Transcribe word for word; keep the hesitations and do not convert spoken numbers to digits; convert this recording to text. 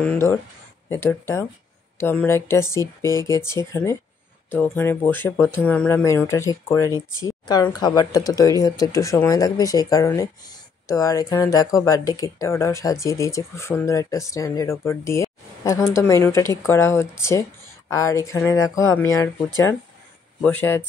সুন্দর ভেতরটা। তো আমরা একটা সিট পেয়ে গেছি এখানে। তো ওখানে বসে প্রথমে আমরা মেনুটা ঠিক করে নিচ্ছি, কারণ খাবারটা তো তৈরি হতে একটু সময় লাগবে সেই কারণে। তো আর এখানে দেখো বার্থডে কেকটা ওরাও সাজিয়ে দিয়েছে খুব সুন্দর একটা স্ট্যান্ডের ওপর দিয়ে। এখন তো মেনুটা ঠিক করা হচ্ছে। আর এখানে দেখো আমি আর পুচান বসে আছি।